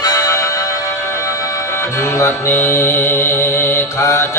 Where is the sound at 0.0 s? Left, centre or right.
Left.